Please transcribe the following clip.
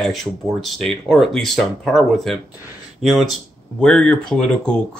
Actual board state, or at least on par with it. You know, it's where your political